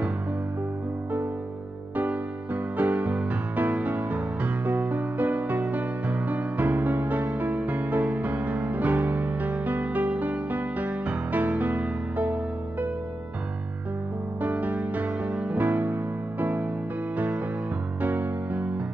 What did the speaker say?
(no speech)